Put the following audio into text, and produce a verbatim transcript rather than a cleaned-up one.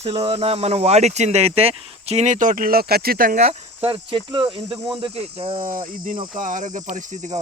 లోన మనం వాడిచ్చింది అయితే చీనీ తోటల్లో ఖచ్చితంగా సార్ చెట్లు ఇంతకు ముందుకి ఆ, దీని యొక్క ఆరోగ్య పరిస్థితి.